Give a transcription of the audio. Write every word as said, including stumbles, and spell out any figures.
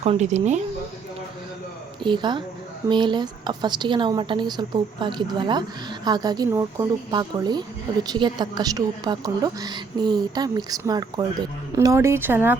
ಕೊಂಡಿದ್ದೀನಿ. ಈಗ ಮೇಲೆ ಫಸ್ಟಿಗೆ ನಾವು ಮಟನಿಗೆ ಸ್ವಲ್ಪ ಉಪ್ಪು ಹಾಕಿದ್ವಲ್ಲ, ಹಾಗಾಗಿ ನೋಡಿಕೊಂಡು ಉಪ್ಪು ಹಾಕ್ಕೊಳ್ಳಿ. ರುಚಿಗೆ ತಕ್ಕಷ್ಟು ಉಪ್ಪು ಹಾಕ್ಕೊಂಡು ನೀಟಾಗಿ ಮಿಕ್ಸ್ ಮಾಡ್ಕೊಳ್ಬೇಕು. ನೋಡಿ, ಚೆನ್ನಾಗಿ.